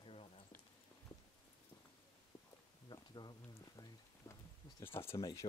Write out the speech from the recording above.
Here we are now. We've got to go, haven't we, I'm afraid. Just have to make sure.